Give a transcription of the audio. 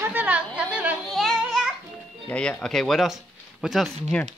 Yeah. Okay, what else? What else in here?